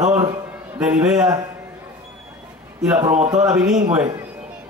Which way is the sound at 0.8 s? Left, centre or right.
Centre.